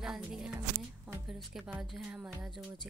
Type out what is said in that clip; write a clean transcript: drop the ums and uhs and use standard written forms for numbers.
डाल दिया हमने। और फिर उसके बाद जो है हमारा जो।